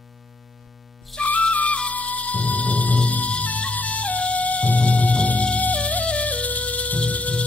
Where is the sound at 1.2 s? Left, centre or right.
Left.